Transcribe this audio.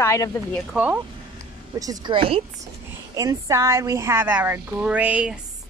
Side of the vehicle, which is great. Inside we have our gray